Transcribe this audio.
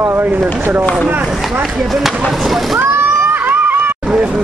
Ine krave.